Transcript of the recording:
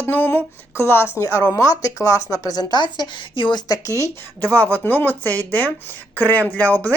Одному. Класні аромати, класна презентація. І ось такий два в одному, це йде крем для обличчя.